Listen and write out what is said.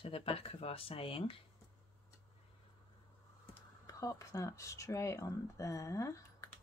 To the back of our saying. Pop that straight on there.